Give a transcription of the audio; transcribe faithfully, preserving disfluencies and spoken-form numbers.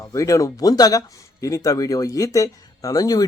ವಿಡಿಯೋನು ಬುಂತಾಗ. ಇನಿತ ವಿಡಿಯೋ ಈತೆ. ನಾನೊಂಜಿ.